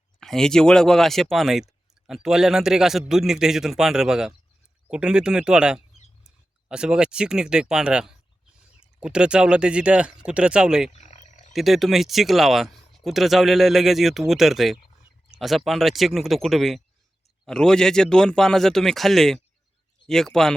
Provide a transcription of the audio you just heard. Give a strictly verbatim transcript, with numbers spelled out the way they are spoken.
ह्याची ओळख बघा, असे पान आहेत आणि तोडल्यानंतर एक असं दूध निघतं ह्याच्यातून पांढरं बघा. कुठून बी तुम्ही तोडा, असं बघा चीक निघतं एक पांढरा. कुत्रं चावलं ते जिथं कुत्रं चावलं आहे तिथे तुम्ही हे चीक लावा, कुत्रं चावलेलं लगेच येत उतरतं आहे. असा पांढरा चीक निघतो कुठं बी. रोज ह्याचे दोन पानं जर तुम्ही खाल्ले, एक पान.